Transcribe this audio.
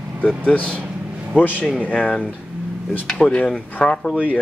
That this bushing end is put in properly.